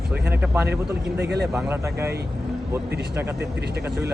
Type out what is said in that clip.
তো এখানে একটা পানির বোতল কিনতে গেলে বাংলা টাকায় 32 টাকা 33 টাকা চলে।